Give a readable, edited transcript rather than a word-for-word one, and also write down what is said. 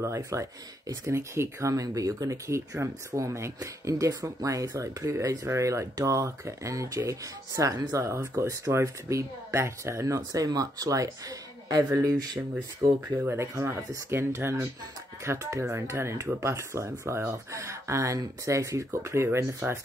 Life. Like, it's going to keep coming, but you're going to keep transforming in different ways. Like, Pluto's very like darker energy. Saturn's like, I've got to strive to be better, not so much like evolution with Scorpio, where they come out of the skin, turn a caterpillar and turn into a butterfly and fly off. And say if you've got Pluto in the first